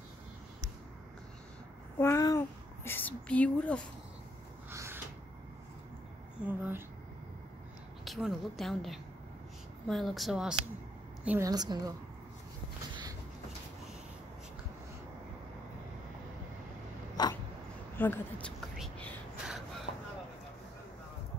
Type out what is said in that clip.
Wow, this is beautiful. Oh my god. I keep wanting to look down there. Why it looks so awesome. Maybe I'm just gonna go. Oh my god, that's so creepy.